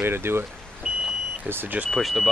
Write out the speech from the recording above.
Way to do it is to just push the button.